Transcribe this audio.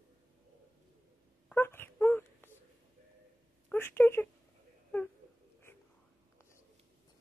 Cross.